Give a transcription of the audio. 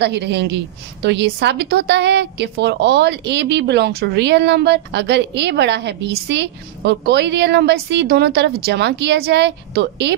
ही रहेंगी। तो ये साबित होता है कि for all a b belongs to real number, अगर ए बड़ा है बी से और कोई real number C दोनों तरफ जमा किया जाए तो ए।